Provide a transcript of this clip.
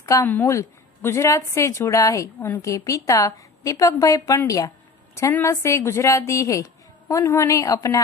का मूल गुजरात से जुड़ा है। उनके पिता दीपक भाई पंड्या जन्म से गुजराती है। उन्होंने अपना